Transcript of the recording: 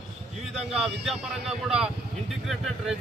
ఈ విధంగా విద్యాపరంగా కూడా ఇంటిగ్రేటెడ్.